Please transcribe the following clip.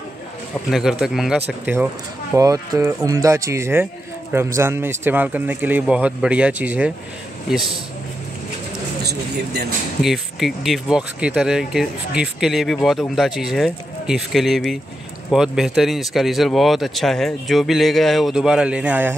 अपने घर तक मंगा सकते हो। बहुत उम्दा चीज़ है, रमज़ान में इस्तेमाल करने के लिए बहुत बढ़िया चीज़ है। इस गिफ्ट बॉक्स की तरह के गिफ्ट के लिए भी बहुत उम्दा चीज़ है, गिफ्ट के लिए भी बहुत बेहतरीन। इसका रिज़ल्ट बहुत अच्छा है, जो भी ले गया है वो दोबारा लेने आया है।